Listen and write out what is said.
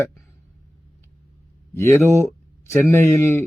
ஏதோ சென்னையில்